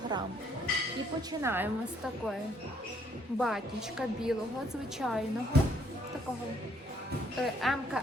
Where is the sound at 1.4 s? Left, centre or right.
Centre.